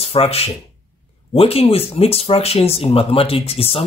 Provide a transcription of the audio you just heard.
Fraction. Working with mixed fractions in mathematics is